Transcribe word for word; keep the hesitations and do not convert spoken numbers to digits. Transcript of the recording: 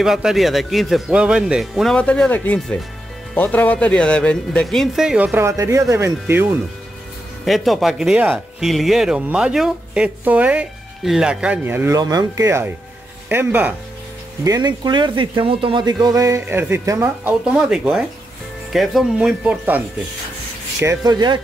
Batería de quince, puedo vender una batería de quince, otra batería de, de quince y otra batería de veintiuno. Esto para criar jilgueros mayos, esto es la caña, lo mejor que hay. En va, viene incluido el sistema automático de, el sistema automático, ¿eh? Que eso es muy importante. Que eso ya es.